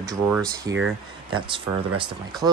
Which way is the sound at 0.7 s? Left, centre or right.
Right.